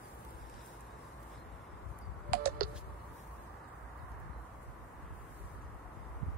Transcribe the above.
(no speech)